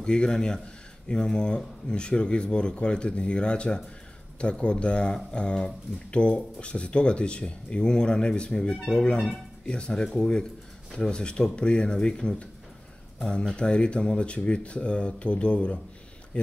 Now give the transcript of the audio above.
Igranja, imamo širok izbor kvalitetnih igrača, tako da to što se toga tiče i umora ne bi smio biti problem. Ja sam rekao uvijek treba se što prije naviknut na taj ritam, onda će biti to dobro.